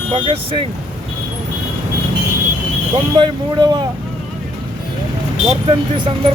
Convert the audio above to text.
భగత్ సింగ్ 93వ వర్ధంతి.